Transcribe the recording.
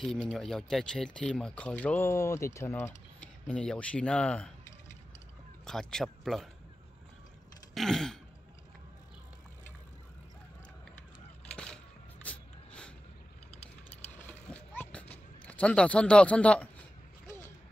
Thì mình nhỏ giàu chạy chết thì mà khó rô thì cho nó mình nhỏ giàu xí na khá chập rồi. Thân thọ.